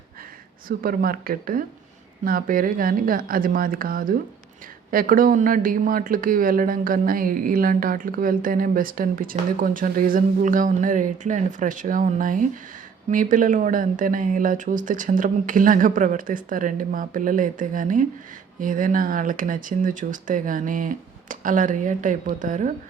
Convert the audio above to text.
Super market నా పేరే కానీ అది మాది కాదు. ఎక్కడో ఉన్న డీమార్ట్లకి వెళ్ళడం కన్నా ఇలాంటి వాటికి వెళ్తేనే బెస్ట్ అనిపించింది. కొంచెం రీజనబుల్గా ఉన్న రేట్లు అండ్ ఫ్రెష్గా ఉన్నాయి. మీ పిల్లలు కూడా అంతేనా? ఇలా చూస్తే చంద్రముఖిలాగా ప్రవర్తిస్తారండి మా పిల్లలు అయితే. కానీ ఏదైనా వాళ్ళకి నచ్చింది చూస్తే కానీ అలా రియాక్ట్ అయిపోతారు.